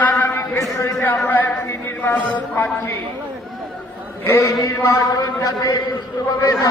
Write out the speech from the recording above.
আগামী ফেব্রুয়ারিতে আমরা একটি নির্বাচন পাচ্ছি। এই নির্বাচন যাতে সুষ্ঠুভাবে।